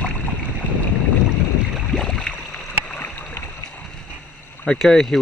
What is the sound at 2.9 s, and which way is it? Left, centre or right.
Boat, left.